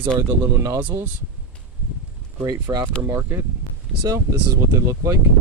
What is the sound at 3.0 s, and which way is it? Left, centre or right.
Speech, right.